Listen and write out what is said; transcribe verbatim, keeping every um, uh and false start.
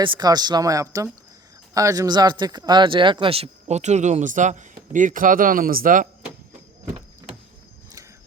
Karşılama yaptım. Aracımız artık araca yaklaşıp oturduğumuzda bir kadranımızda.